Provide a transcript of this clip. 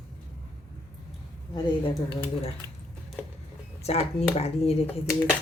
আর এই দেখো বন্ধুরা, চাটনি বানিয়ে রেখে দিয়েছি।